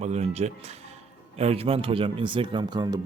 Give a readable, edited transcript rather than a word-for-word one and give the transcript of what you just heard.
Önce Ercüment Hocam Instagram kanalında.